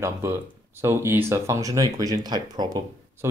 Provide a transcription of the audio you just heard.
Number. So it is a functional equation type problem. So